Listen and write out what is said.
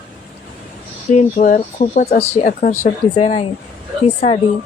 प्रिंटवर खूपच अशी आकर्षक डिझाईन आहे. ही साडी.